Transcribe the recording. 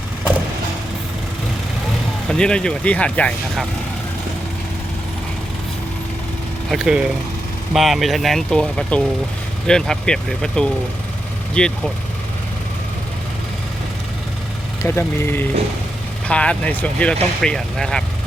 ตอนนี้เราอยู่ที่หาดใหญ่นะครับ ก็คือมา maintenance ตัวประตูเลื่อนพับเก็บหรือประตูยืดหด ก็จะมี part ในส่วนที่เราต้องเปลี่ยนนะครับ